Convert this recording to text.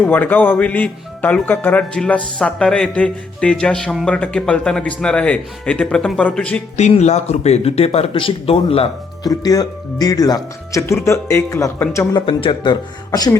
वडगाव हवेली, तालुका कराड, जिल्हा सातारा येथे तेजा 100% पलताना दिसणार आहे. येथे प्रथम पारितोषिक 3 लाख रुपये, द्वितीय पारितोषिक 2 लाख, तृतीय 1.5 लाख, चतुर्थ 1 लाख, पंचमला 75 असे.